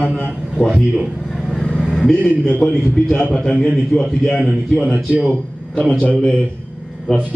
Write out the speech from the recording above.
Kwa hilo. Mimi nimekuwa nikipita hapa tangia nikiwa kijana, nikiwa na cheo kama cha yule rafiki.